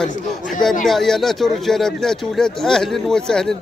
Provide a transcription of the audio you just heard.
أحبابنا عيالات ورجال، بنات ولاد، أهلا وسهلا.